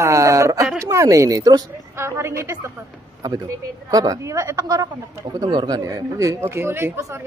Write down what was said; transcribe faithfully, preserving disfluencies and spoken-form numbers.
Ah, gimana ini? Terus? Uh, faringitis, dokter. Apa itu? Kok apa? Di tenggorokan, dokter. Oh, ke tenggorokan ya. Oke, oke, oke.